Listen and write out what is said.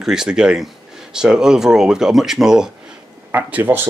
Increase the gain. So overall we've got a much more active oscillator.